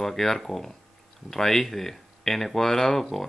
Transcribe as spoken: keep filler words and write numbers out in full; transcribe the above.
Va a quedar como raíz de n cuadrado por.